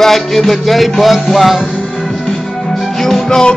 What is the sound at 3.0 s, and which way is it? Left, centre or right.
Music, centre.